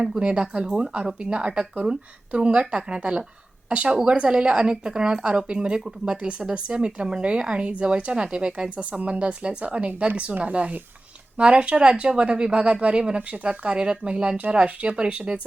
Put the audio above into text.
गुन्हे दाखल होऊन आरोपींना अटक करून तुरुंगात टाकण्यात आलं. अशा उघड झालेल्या अनेक प्रकरणात आरोपींमध्ये कुटुंबातील सदस्य, मित्रमंडळी आणि जवळच्या नातेवाईकांचा संबंध असल्याचं अनेकदा दिसून आलं आहे. महाराष्ट्र राज्य वन विभागाद्वारे वनक्षेत्रात कार्यरत महिलांच्या राष्ट्रीय परिषदेचं.